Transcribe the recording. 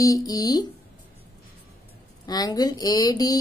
Angle ADE.